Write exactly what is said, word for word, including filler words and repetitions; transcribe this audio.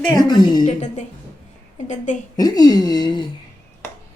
দে আমাকে একটু, এটা দে, এটা দে। কি?